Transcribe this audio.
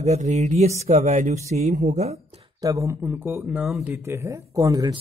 अगर रेडियस का value same होगा तब हम उनको नाम देते हैं कॉन्ग्रुएंट।